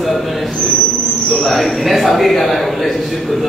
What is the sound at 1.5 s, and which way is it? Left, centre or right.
Speech, centre.